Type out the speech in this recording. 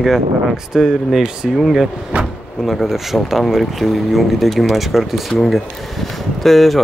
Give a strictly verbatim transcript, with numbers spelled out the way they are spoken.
Per anksti ir neišsijungia. Būna, kad ir šaltam varikliui įjungi degimą, iškart įsijungia. Tai žodžiu.